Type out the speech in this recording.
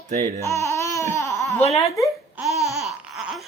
બોલાવ દે.